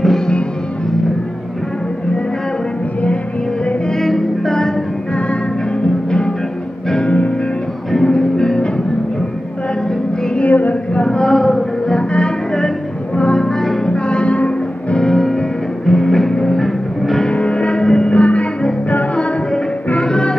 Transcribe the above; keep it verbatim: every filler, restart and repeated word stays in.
I was there when Jenny Lind first sang, first to feel the cold and the white cry, first to find the sources.